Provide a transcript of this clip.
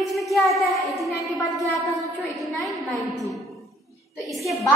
में क्या आता है, 89 के बाद क्या आता है सोचो, 89 90। तो इसके बाद।